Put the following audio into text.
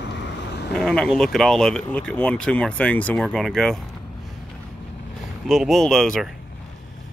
I'm not gonna look at all of it. Look at one or two more things and we're gonna go. Little bulldozer.